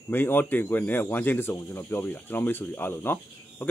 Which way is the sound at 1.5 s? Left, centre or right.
Left.